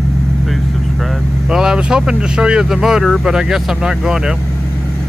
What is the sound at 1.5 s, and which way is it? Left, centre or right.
Speech, centre.